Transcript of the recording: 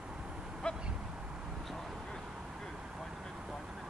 Up. All right, good, good. Find the middle, find the middle.